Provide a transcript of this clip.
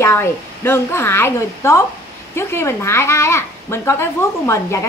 Trời, đừng có hại người tốt. Trước khi mình hại ai á, mình coi cái phước của mình và cái.